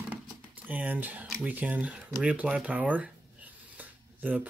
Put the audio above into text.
And we can reapply power. The